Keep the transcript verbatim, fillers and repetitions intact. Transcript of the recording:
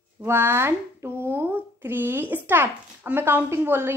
One two three start. अब मैं counting बोल रही हूँ।